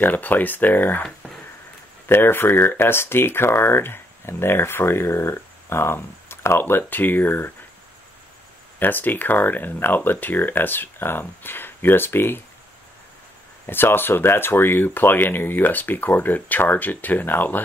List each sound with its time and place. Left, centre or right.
0.0 s speech: left
2.0 s speech: left
8.7 s speech: left
13.7 s speech: left